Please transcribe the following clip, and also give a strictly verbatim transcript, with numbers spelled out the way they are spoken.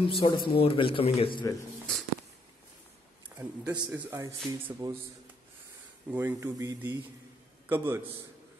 Sort of more welcoming as well. And this is, I feel, suppose going to be the cupboards.